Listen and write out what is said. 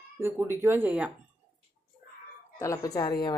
ഇത് കുടിക്കുകയും ചെയ്യാം തിളപ്പിച്ചാറിയ.